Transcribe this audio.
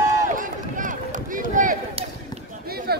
Defense! Defense!